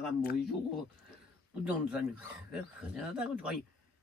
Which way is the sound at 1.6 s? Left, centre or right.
Centre.